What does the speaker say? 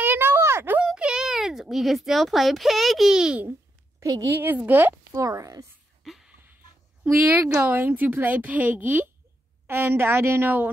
You know what? Who cares? We can still play Piggy. Piggy is good for us. We're going to play Piggy. And I don't know.